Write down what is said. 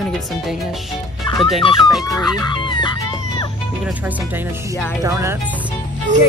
Gonna get some Danish, the Danish bakery. You're gonna try some Danish donuts?